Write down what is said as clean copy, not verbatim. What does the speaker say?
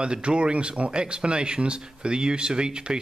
Either drawings or explanations for the use of each piece.